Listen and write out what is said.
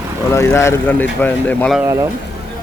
அவ்வளோ இதாக இருக்குன்னு இப்போ இந்த மழை காலம்.